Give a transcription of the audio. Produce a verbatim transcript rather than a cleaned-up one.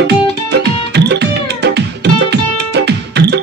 (no speech)